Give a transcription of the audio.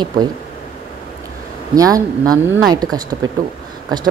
പോയി. ഞാൻ നന്നായിട്ട് കഷ്ടപ്പെട്ടു.